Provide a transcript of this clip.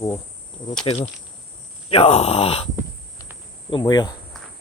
이렇게 해서, 야, 이거 뭐야?